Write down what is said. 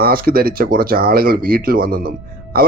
mask ധരിച്ച കുറച്ച് ആളുകൾ വീട്ടിൽ വന്നെന്നും അവർ